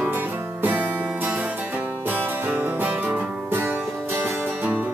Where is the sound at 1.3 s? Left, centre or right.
Right.